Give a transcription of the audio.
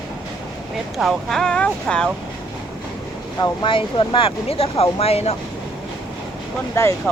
เม็ดข้าวขาวขาว ข้าวใหม่ส่วนมากสิมีแต่ข้าวใหม่เนาะ คนได้ข้าว